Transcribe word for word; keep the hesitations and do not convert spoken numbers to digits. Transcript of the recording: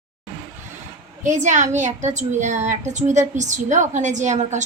এই যে আমি একটা চুড়ি একটা চুড়িদার পিস ছিল, ওখানে যে আমার।